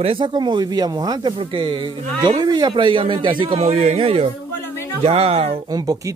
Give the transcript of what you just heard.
Pobreza como vivíamos antes, porque yo vivía prácticamente así como viven ellos. Ya un poquito.